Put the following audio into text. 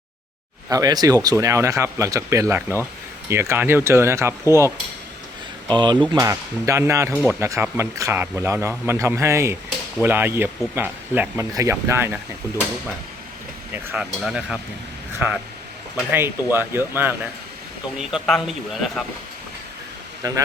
LS 460L นะครับ หลังจากเปลี่ยน rack เนาะอีกอาการที่เราเจอนะครับ พวก ลูกหมากด้านหน้าทั้งหมดนะครับ มันขาดหมดแล้วเนาะมันทำให้เวลาเหยียบปุ๊บอะ rack มันขยับได้นะเนี่ยคุณดูลูกหมาก เนี่ยขาดหมดแล้วนะครับเนี่ยขาด มันให้ตัวเยอะมากนะ ตรงนี้ก็ตั้งไม่อยู่แล้วนะครับ ดังนั้น